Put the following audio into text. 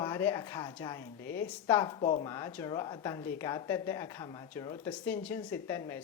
တဲ့အခါကျရင်လေ staff ပေါ်မှာကျွန်တော်တို့အသံလှေကားတက်တဲ့အခါမှာကျွန်တော်တို့တဆင့်ချင်းစီတက်မယ်။